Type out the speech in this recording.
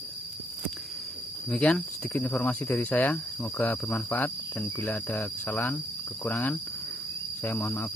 Demikian sedikit informasi dari saya, semoga bermanfaat, dan bila ada kesalahan, kekurangan, saya mohon maaf.